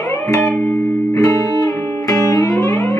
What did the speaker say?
(no speech)